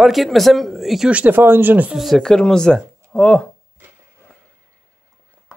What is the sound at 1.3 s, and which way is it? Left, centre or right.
Speech, right.